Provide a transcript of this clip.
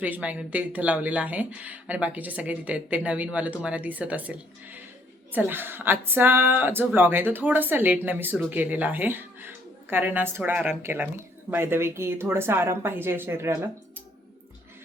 Fridge magnet ते इथं लावलेलं आहे आणि बाकीचे सगळे तिथे आहेत. ते नवीनवालं तुम्हाला दिसत असेल. चला, आजचा जो ब्लॉग आहे तो थोडासा लेटनं मी सुरू केलेला आहे, कारण आज थोडा आराम केला मी. By the way की थोडासा आराम पाहिजे शरीराला.